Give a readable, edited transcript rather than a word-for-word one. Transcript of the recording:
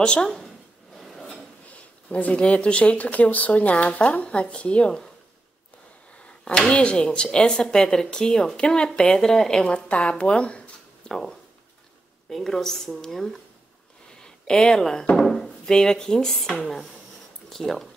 Loja. Mas ele é do jeito que eu sonhava, aqui, ó. Aí, gente, essa pedra aqui, ó, que não é pedra, é uma tábua, ó, bem grossinha. Ela veio aqui em cima, aqui, ó.